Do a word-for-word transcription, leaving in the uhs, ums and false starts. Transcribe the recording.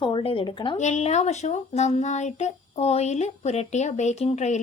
Fold ചെയ്തെടുക്കണം. എല്ലാ വശവും നന്നായിട്ട് ഓയിൽ പുരട്ടിയ ബേക്കിംഗ് ട്രേയിൽ.